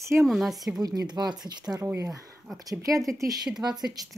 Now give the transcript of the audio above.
Всем у нас сегодня 22 октября 2024.